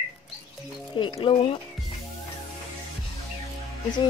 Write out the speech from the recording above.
Thiệt luôn á. Mình sẽ.